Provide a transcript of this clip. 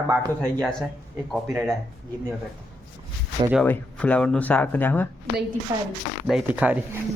12 તો થઈ ગયા છે. એ કોપીરાઇટ આય ગીત નહીં વગર. તો જો ભાઈ, ફુલાવરનું શાક ને હું દહીં તિખારી. દહીં તિખારી.